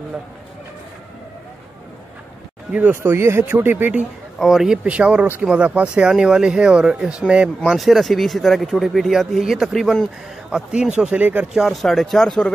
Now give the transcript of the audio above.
जी दोस्तों, ये है छोटी पेटी और ये पेशावर और उसकी मज़ाफ़ात से आने वाले हैं और इसमें मानसेरा से भी इसी तरह की छोटी पेटी आती है। ये तकरीबन 300 से लेकर 400-450 रुपये।